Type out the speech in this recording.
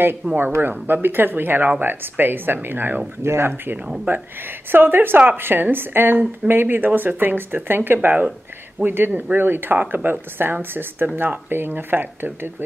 Make more room. But because we had all that space, I mean, I opened it up, you know. But so there's options, and maybe those are things to think about. We didn't really talk about the sound system not being effective, did we?